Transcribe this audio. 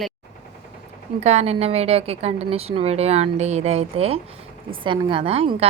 ఇంకా నిన్న వీడియోకి కంటిన్యూషన్ వీడియో అండి ఇదైతే తీసాను కదా. ఇంకా.